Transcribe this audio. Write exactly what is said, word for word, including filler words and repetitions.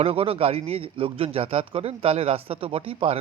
ঘন ঘন গাড়ি নিয়ে লোকজন যাতায়াত করেন, তাহলে রাস্তা তো বটেই, পাহাড়ের।